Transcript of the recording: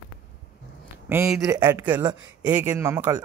මේ විදිහට ඇඩ් කරලා ඒකෙන් මම.